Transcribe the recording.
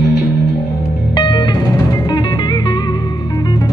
(no speech)